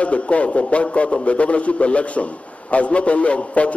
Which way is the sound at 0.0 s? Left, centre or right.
Left.